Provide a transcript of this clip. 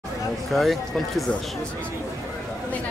Ok, quando quiseres.